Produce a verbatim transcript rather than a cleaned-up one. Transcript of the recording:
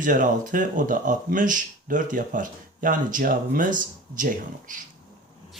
Üzeri altı, o da altmış dört yapar. Yani cevabımız Ceyhan olur.